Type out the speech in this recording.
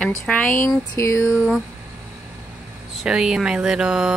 I'm trying to show you my little